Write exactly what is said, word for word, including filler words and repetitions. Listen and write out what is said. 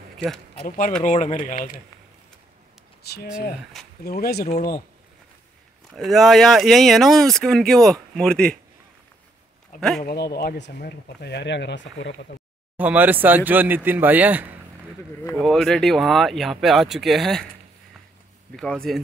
क्या? और ऊपर में रोड है मेरे ख्याल से। अच्छा तो हो गया इस रोड वहाँ। या, या यही है ना उसके उनकी वो मूर्ति। अब मैं बता दो आगे से मेरे को पता है यार, यहाँ का रास्ता पूरा पता। हमारे साथ जो नितिन भाई हैं वो ऑलरेडी वहाँ यहाँ पे आ चुके हैं because.